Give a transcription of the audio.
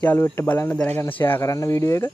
යාළුවෙක්ට බලන්න දැනගන්න ෂෙයා කරන්න වීඩියෝ එක.